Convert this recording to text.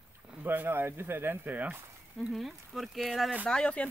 Bueno, es diferente, ¿eh? Porque la verdad yo siento.